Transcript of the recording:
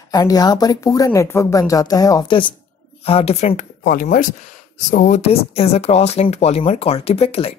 And यहाँ पर एक पूरा नेटवर्क बन जाता है of this different polymers. So this is a cross linked polymer called the Bakelite.